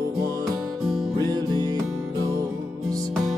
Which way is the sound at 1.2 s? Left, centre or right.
Centre.